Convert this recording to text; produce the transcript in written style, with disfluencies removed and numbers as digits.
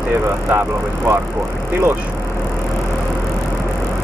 Téve a tábla, hogy parkolni tilos.